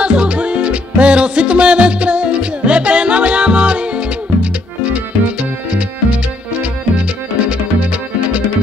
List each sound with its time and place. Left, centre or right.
0.0 s music: right